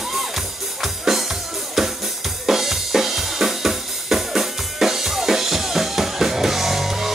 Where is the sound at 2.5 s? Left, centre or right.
Centre.